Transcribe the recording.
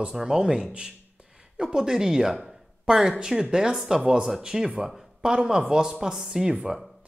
Normalmente. Eu poderia partir desta voz ativa para uma voz passiva.